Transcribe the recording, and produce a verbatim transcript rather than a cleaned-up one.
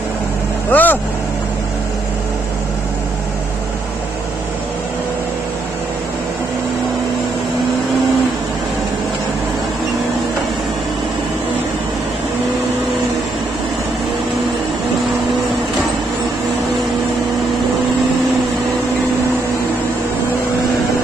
Oh.